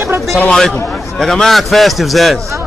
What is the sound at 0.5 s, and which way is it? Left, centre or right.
A man's voice, centre.